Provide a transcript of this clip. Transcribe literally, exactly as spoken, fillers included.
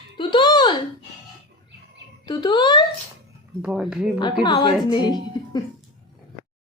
তুতুল, তুতুল, ভয় ভেবে আর কোনো আওয়াজ নেই।